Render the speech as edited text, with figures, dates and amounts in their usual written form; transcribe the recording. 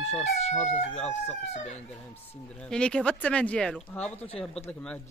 شهور 6 شهور تتبيعوه في السوق ب 70 درهم، 60 درهم. يعني كيهبط الثمن ديالو. هابط وتيهبط لك معاه.